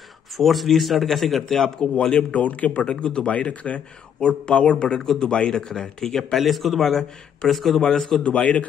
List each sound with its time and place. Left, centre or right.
0.4 s a man's voice: centre
1.8 s a man's voice: left
2.3 s a man's voice: left
2.9 s a man's voice: left
3.4 s a man's voice: left
4.2 s speech: left
5.7 s speech: centre
6.3 s a man's voice: centre
7.8 s speech: centre
8.2 s a man's voice: left